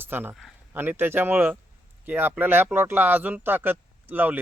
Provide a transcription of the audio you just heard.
असताना आणि त्याच्यामुळं की आपल्याला ह्या प्लॉटला अजून ताकद लावली.